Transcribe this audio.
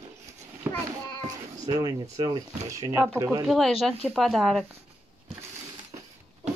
Целый, не целый, еще не открывали. Папа Купил Айжанке подарок.